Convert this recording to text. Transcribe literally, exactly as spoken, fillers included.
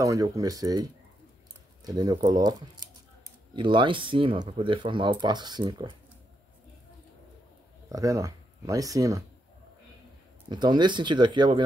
Onde eu comecei, entendeu? Eu coloco. E lá em cima, para poder formar o passo cinco, ó. Tá vendo, ó? Lá em cima. Então, nesse sentido aqui, a bobina